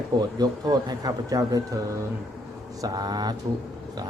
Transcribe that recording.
โปรดยกโทษให้ข้าพเจ้าด้วยเทอญ สาธุ สา